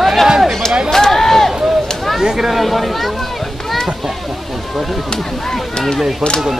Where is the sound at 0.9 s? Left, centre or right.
Centre.